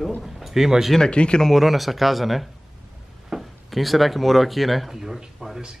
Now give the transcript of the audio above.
Imagina quem que não morou nessa casa, né? Quem será que morou aqui, né? Pior que parece.